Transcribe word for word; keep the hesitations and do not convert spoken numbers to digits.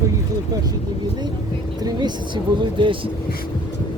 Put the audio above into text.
Поїхали в перші дні війни, три місяці були десь.